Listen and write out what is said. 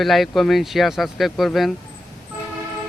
Like, comment, share, subscribe করবেন।